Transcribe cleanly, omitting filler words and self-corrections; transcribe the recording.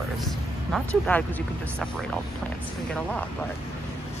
Not too bad because you can just separate all the plants. You can get a lot, but.